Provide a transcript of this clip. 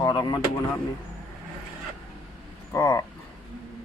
อดออกมาดูนะครับนี่ ก็